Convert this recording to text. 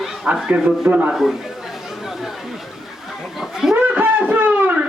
আজকে যুদ্ধ না করি। মূর্খ অসুর!